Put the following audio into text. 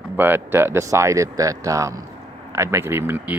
But decided that I'd make it even